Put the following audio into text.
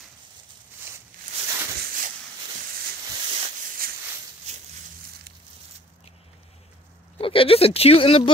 Okay, just a cute in the